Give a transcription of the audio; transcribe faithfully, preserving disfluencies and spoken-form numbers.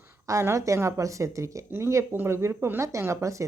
அதனால் தேங்காய் பால் சேர்த்துருக்கேன். நீங்கள் இப்போ உங்களுக்கு விருப்பம்னா தேங்காய் பால் சேர்த்து.